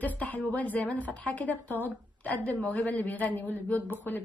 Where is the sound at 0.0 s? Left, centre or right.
Left.